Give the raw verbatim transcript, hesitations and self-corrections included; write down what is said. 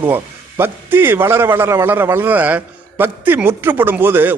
பக்தி வளர வளர வளர வளர பக்தி முற்றுப்படும் போது.